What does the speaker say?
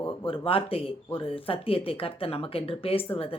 ஒரு வார்த்தையை, ஒரு சத்தியத்தை கர்த்தர் நமக்கென்று பேசுவதற்கு.